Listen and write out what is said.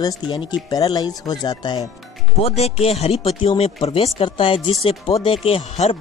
यानी कि पैरालाइज हो जाता है। पौधे के हरी पत्तियों में प्रवेश करता है, जिससे पौधे के हर